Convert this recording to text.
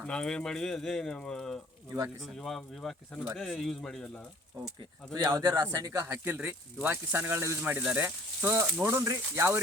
ನಾವೇನ್ ಮಾಡಿವಿ, ಅದೇ ನಮ್ಮ ಯುವ ಕಿಸಾನ್ ಯೂಸ್ ಮಾಡಿವೆಲ್ಲ. ಓಕೆ, ಸೊ ಯಾವುದೇ ರಾಸಾಯನಿಕ ಹಾಕಿಲ್ರಿ, ಯುವ ಕಿಸಾನ್ಗಳನ್ನ ಯೂಸ್ ಮಾಡಿದ್ದಾರೆ. ಸೊ ನೋಡೋಣ್ರಿ ಯಾವ.